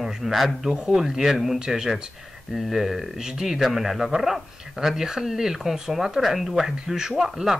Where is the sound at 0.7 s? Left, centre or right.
Right.